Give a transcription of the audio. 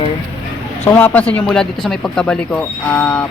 So kung mapapansin nyo mula dito sa may pagkabaliko,